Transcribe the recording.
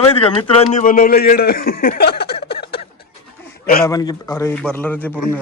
माहिती का, मित्रांनी बनवलं येड. येडा पण की अरे भरलं रे ते पूर्ण.